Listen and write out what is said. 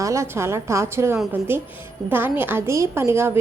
చాలా చాలా టార్చర్గా ఉంటుంది. దాన్ని అదే పనిగా.